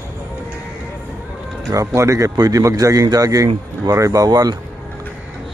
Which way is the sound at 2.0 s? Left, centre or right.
Right.